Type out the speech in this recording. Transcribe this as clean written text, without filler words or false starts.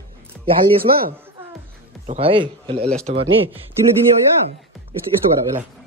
यो हाल्ने यसमा। रोक है, यसलाई यस्तो गर्ने, तिमीले दिने हो यो, यस्तो यस्तो गर यसलाई।